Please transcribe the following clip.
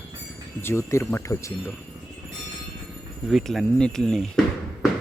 జ్యోతిర్మఠ వచ్చిందో, వీటిలన్నిటిని.